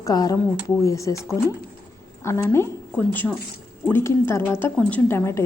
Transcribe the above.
కారం ఉప్పు వేసేసుకొని అలానే కొంచెం ఉడికిన తర్వాత కొంచెం టమాటా.